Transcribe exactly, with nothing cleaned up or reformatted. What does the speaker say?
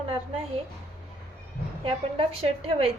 होणार नाही, हे आपण लक्षात ठेवायचं.